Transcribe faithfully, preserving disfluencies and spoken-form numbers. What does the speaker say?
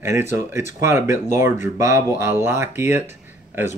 And it's a it's quite a bit larger Bible. I like it as